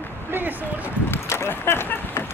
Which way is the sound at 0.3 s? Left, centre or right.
Right.